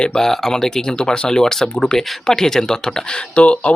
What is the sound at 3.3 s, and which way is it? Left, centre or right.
Speech, left.